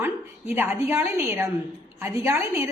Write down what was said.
இது அதிகாலை நேரம். அதிகாலை நேர.